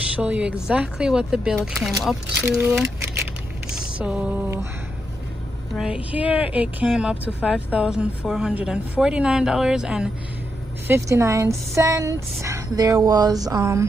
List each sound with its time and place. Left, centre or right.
0.1 s speech: centre
4.0 s speech: centre
5.8 s a woman's voice: centre